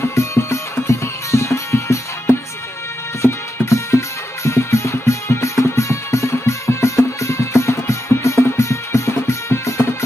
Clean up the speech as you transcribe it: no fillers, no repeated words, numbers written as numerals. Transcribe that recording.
(no speech)